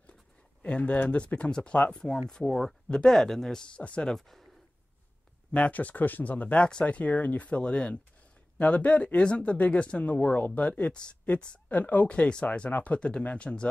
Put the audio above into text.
And then this becomes a platform for the bed. And there's a set of mattress cushions on the backside here, and you fill it in. Now the bed isn't the biggest in the world, but it's an okay size, and I'll put the dimensions